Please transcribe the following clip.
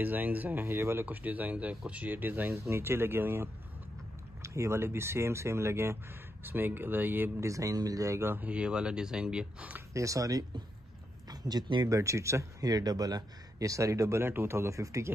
Designs हैं, ये वाले कुछ डिज़ाइन हैं, कुछ ये डिज़ाइन नीचे लगे हुए हैं, ये वाले भी सेम सेम लगे हैं। इसमें एक ये डिज़ाइन मिल जाएगा, ये वाला डिज़ाइन भी है। ये सारी जितनी भी बेडशीट्स हैं ये डबल हैं, ये सारी डबल हैं, 2050 की।